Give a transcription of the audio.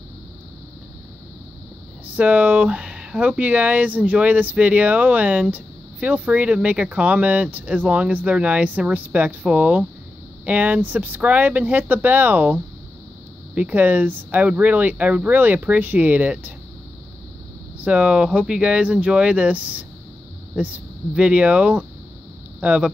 So, I hope you guys enjoy this video, and feel free to make a comment as long as they're nice and respectful. And subscribe and hit the bell, because I would really appreciate it. So, hope you guys enjoy this video of a